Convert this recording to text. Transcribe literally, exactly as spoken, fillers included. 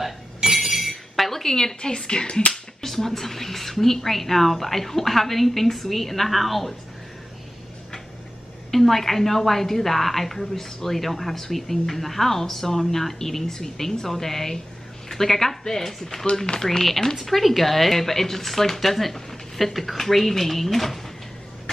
But by looking at it, it tastes good. I just want something sweet right now, but I don't have anything sweet in the house. And like, I know why I do that. I purposefully don't have sweet things in the house, so I'm not eating sweet things all day. Like I got this, it's gluten-free and it's pretty good, but it just like doesn't fit the craving.